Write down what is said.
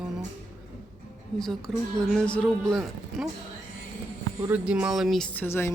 Воно закруглене, зроблене. Ну, вроді мало місця займає.